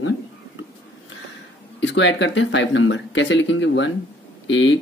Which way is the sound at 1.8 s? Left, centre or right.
Left.